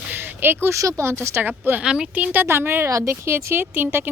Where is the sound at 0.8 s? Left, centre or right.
Right.